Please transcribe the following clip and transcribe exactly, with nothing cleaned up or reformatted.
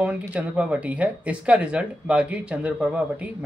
की चंद्रप्रभा वटी है, इसका रिजल्ट बाकी चंद्रप्रभा वटी।